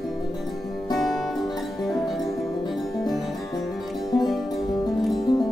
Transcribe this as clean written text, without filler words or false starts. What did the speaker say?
(no speech)